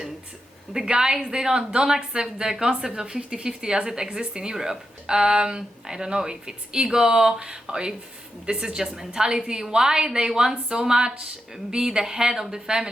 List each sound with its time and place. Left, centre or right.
0.7 s a woman's voice: centre